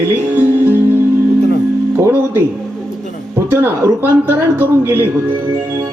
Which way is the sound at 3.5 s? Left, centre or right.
Right.